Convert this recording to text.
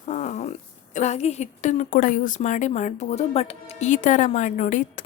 ರಾಗಿ ಹಿಟ್ಟನ್ನು ಕೂಡ ಯೂಸ್ ಮಾಡಿ ಮಾಡ್ಬೋದು, ಬಟ್ ಈ ಥರ ಮಾಡಿ ನೋಡಿ.